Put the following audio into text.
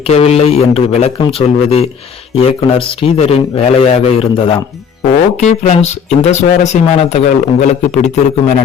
நடிக்கவில்லை என்று விளக்கம் சொல்வதே இயக்குனர் ஸ்ரீதரின் வேலையாக இருந்ததாம். ஓகே ஃப்ரெண்ட்ஸ், இந்த சுவாரஸ்யமான தகவல் உங்களுக்கு பிடித்திருக்கும் என